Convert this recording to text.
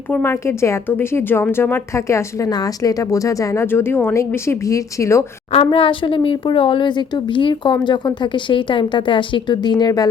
Mirpur market যে এত বেশি জমজমাট থাকে আসলে না আসলে এটা বোঝা যায় না, যদিও অনেক বেশি ভিড় ছিল। আমরা আসলে মিরপুরে অলওয়েজ একটু ভিড় কম যখন থাকে সেই টাইমটাতে আসি, একটু দিনের বেলা।